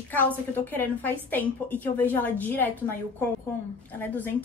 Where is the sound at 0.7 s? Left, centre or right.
Centre.